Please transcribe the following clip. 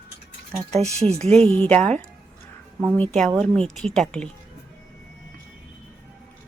आता शिजले ही डाळ, मग मी त्यावर मेथी टाकली.